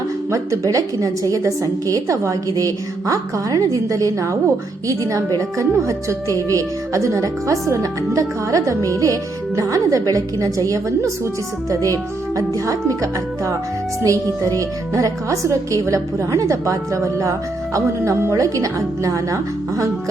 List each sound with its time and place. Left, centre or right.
0.3 s a woman's voice: right
12.4 s a woman's voice: right